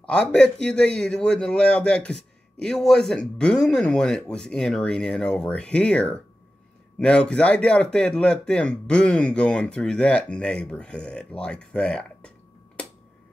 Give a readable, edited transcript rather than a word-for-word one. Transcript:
I bet you they wouldn't allow that because it wasn't booming when it was entering in over here. No, because I doubt if they'd let them boom going through that neighborhood like that.